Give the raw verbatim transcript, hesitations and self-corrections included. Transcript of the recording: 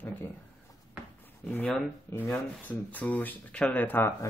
여기 이면, 이면 두, 두 켤레 다.